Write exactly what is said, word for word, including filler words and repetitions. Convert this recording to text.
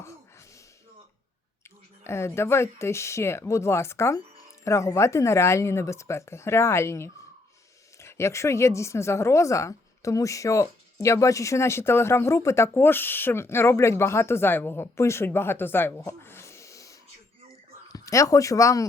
Е, Давайте ще, будь ласка, реагувати на реальні небезпеки. Реальні. Якщо є дійсно загроза, тому що я бачу, що наші телеграм-групи також роблять багато зайвого, пишуть багато зайвого. Я хочу вам.